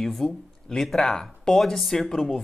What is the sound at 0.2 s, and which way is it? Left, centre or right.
Speech, centre.